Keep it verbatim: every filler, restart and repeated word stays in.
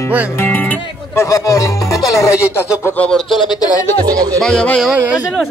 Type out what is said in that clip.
Bueno. Por favor, estas las rayitas son, por favor, solamente la gente que tenga cerebro. Vaya, vaya, vaya. Ahí.